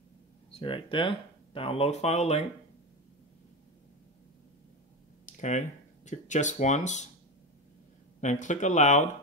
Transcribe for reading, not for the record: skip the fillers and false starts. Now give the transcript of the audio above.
See right there, download file link. Okay, click just once, then click allow.